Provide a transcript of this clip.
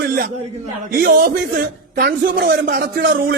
ഇല്ല. ഈ office consumer വരുമ്പോ അടച്ചിടാൻ റൂൾ.